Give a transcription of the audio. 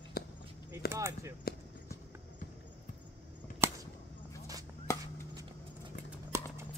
8-5-2.